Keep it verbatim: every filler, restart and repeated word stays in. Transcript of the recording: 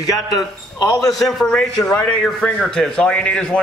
You got the all this information right at your fingertips. All you need is one.